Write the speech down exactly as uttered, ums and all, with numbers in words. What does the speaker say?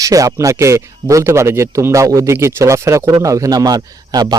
আপনাকে বলতে পারে যে তোমরা ওদিকে চলাফেরা করো না, ওখানে আমার।